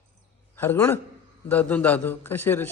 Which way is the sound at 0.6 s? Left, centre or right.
Centre.